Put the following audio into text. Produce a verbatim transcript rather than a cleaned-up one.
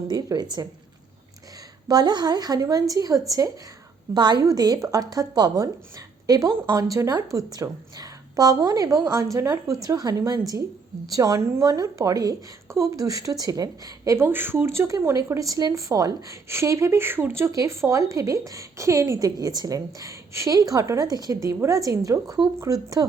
মন্দির রয়েছে। বলা হয় হনুমানজি হচ্ছে বায়ুদেব অর্থাৎ পবন এবং অঞ্জনার পুত্র। পবন এবং অঞ্জনার পুত্র হনুমানজি জন্মানোর পরে খুব দুষ্টু ছিলেন এবং সূর্যকে মনে করেছিলেন ফল, সেই ভেবে সূর্যকে ফল ভেবে খেয়ে নিতে গিয়েছিলেন। সেই ঘটনা দেখে দেবরাজ ইন্দ্র খুব ক্রুদ্ধ।